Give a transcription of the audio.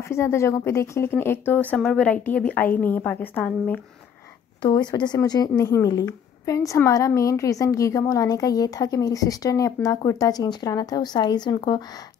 काफ़ी ज़्यादा जगहों पे देखी, लेकिन एक तो समर वैरायटी अभी आई नहीं है पाकिस्तान में, तो इस वजह से मुझे नहीं मिली। फ्रेंड्स, हमारा main reason giga mall आने का ये था कि मेरी सिस्टर ने अपना कुर्ता चेंज कराना था, वो साइज़ उनको।